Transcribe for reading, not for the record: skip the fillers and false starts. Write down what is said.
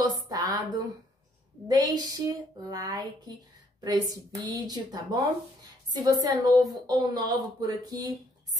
Gostado, deixe like para esse vídeo, tá bom? Se você é novo ou nova por aqui, se